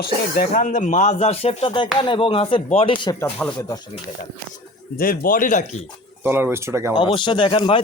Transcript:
দর্শক দেখান যে মাজার শেপটা দেখান এবং আছে বডির শেপটা ভালো করে দর্শক দেখান যে বডিটা কি। তলার বৈশিষ্ট্যটা কেমন? অবশ্যই দেখান ভাই।